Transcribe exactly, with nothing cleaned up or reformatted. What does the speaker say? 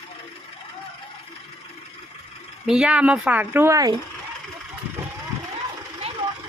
มีย่ามาฝากด้วย